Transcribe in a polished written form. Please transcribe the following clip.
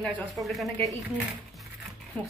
Those ones probably going to get eaten.